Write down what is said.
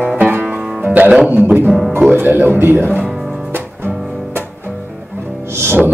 Dará un brinco el ala un día.